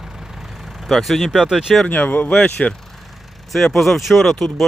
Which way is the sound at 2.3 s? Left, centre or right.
Centre.